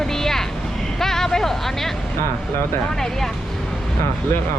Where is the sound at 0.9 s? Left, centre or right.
Centre.